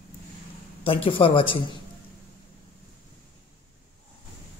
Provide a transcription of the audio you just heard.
Thank you for வாட்சிங்.